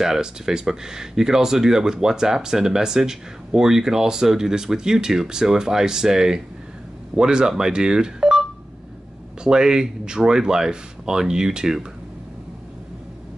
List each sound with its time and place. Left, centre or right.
0.0 s speech: centre